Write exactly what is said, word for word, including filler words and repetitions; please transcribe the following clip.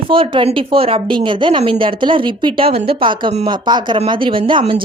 Four twenty four அப்படிங்கிறத நம்ம இந்த இடத்துல ரிப்பீட்டாக வந்து பார்க்க பார்க்குற மாதிரி வந்து அமைஞ்சு.